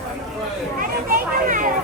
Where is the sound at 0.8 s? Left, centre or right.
Right.